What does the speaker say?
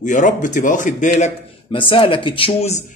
ويا رب تبقى واخد بالك، مسألك choose.